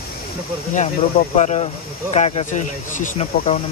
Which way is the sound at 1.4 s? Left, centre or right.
Centre.